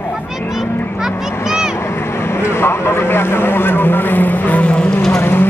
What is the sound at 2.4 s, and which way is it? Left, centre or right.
Speech, left.